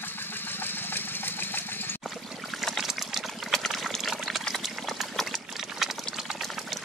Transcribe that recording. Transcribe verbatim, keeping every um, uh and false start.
(no speech)